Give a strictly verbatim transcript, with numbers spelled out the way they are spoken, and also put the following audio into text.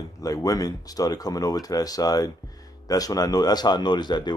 Like women started coming over to that side. That's when I know. That's how I noticed that they